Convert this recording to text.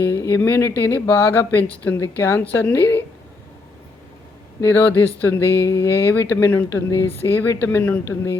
ఇమ్యూనిటీని బాగా పెంచుతుంది, క్యాన్సర్ని నిరోధిస్తుంది. ఏ విటమిన్ ఉంటుంది, సి విటమిన్ ఉంటుంది.